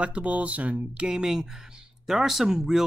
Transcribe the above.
Collectibles and gaming, there are some real